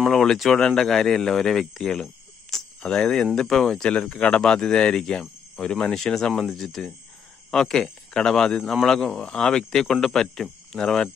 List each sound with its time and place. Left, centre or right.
0.1 s speech: centre
3.9 s speech: left